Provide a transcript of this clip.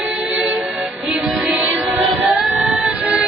Il vit.